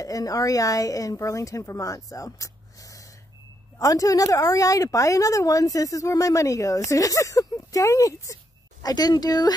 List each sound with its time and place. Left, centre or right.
0.0 s a woman's voice: left
8.8 s speech: left